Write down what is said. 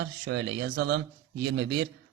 Şöyle yazalım. 21.